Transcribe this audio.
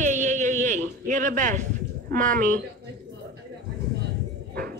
Yay, yay, yay. You're the best. Mommy.